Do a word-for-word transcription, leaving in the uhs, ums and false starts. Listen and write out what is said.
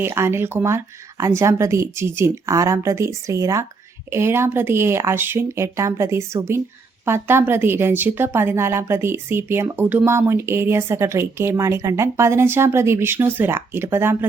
അനിൽകുമാർ, അഞ്ചാം പ്രതി ജിജിൻ, ആറാം പ്രതി ശ്രീരാഗ്, ഏഴാം പ്രതി എ അശ്വിൻ, എട്ടാം പ്രതി സുബിൻ, പത്താം പ്രതി രഞ്ജിത്ത്, പതിനാലാം പ്രതി C P M Uduma മുൻ area secretary K Manikandan, പതിനഞ്ചാം പ്രതി വിഷ്ണു സുര, ഇരുപതാം പ്രതി.